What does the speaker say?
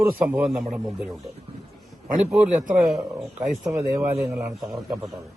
സംഭവം നമ്മുടെ മുമ്പിലുണ്ട്. മണിപ്പൂരിൽ എത്ര ക്രൈസ്തവ ദേവാലയങ്ങളാണ് തകർക്കപ്പെട്ടത്.